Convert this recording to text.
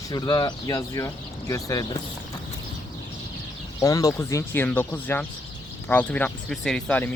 Şurada yazıyor. Gösterebiliriz. 19 inç 29 jant 6061 serisi alüminyum.